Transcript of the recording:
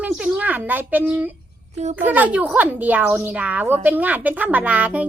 มันเป็นงานใดเป็น คือเราอยู่คนเดียวนี่ล่ะว่าเป็นงานเป็นธรรมดาคือ